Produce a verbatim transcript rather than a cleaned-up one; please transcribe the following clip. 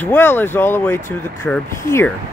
As well as all the way to the curb here.